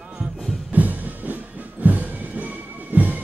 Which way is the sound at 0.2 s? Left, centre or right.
Right.